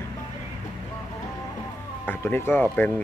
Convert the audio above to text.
ตัวนี้ก็เป็น